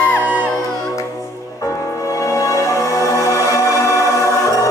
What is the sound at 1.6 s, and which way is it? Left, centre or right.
Music, left.